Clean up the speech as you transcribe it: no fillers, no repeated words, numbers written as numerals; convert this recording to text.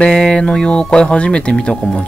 れの妖怪初めて見たかも。